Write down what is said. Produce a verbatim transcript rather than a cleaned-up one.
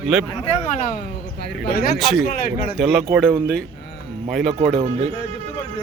లేపు. ఈడ మంచి తెల్ల కోడే ఉంది, మైల కోడే ఉంది.